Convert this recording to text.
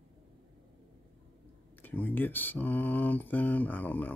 Can we get something? I don't know.